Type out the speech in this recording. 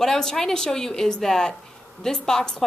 What I was trying to show you is that this box